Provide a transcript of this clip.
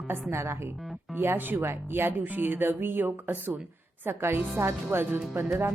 असणार आहे. याशिवाय या दिवशी रवी योग असून सकाळी 7 वाजून 15.